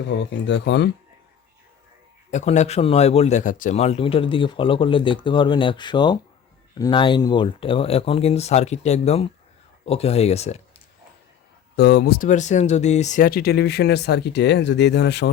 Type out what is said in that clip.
পাবো কিন্তু এখন এখন 109 ভোল্ট দেখাচ্ছে। মাল্টিমিটারের দিকে ফলো করলে দেখতে পারবেন 109 ভোল্ট, এবং এখন কিন্তু সার্কিটটা একদম ওকে হয়ে গেছে। তো বুঝতে পারছেন, যদি সিআরটি টেলিভিশনের সার্কিটে যদি এই ধরনের সমস্যা।